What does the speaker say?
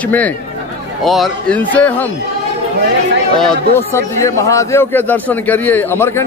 में, और इनसे हम दो शब्द ये महादेव के दर्शन करिए। अमरकंटक।